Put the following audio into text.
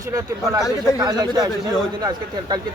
তিরপল কালকে থেকে ওই জন্য আজকে কালকে।